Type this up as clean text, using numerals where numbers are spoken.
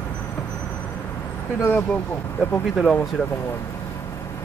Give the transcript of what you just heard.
Pero de a poco, de a poquito lo vamos a ir acomodando.